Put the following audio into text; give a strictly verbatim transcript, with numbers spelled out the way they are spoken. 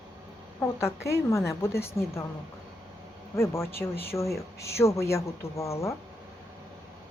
Отакий в мене буде сніданок. Ви бачили, що, з чого я готувала.